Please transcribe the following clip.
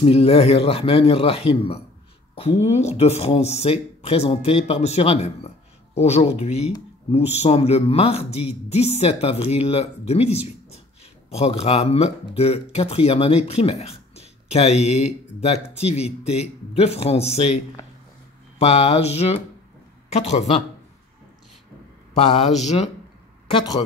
بسم الله الرحمن الرحيم. Cours de français présenté par M. Ghanem. Aujourd'hui, nous sommes le mardi 17 avril 2018. Programme de quatrième année primaire. Cahier d'activité de français, page 80. Page 80.